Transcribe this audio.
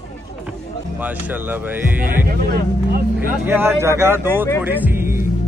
माशाल्लाह भाई, भैया जगह दो थोड़ी सी।